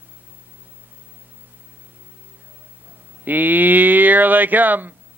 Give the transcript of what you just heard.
Here they come.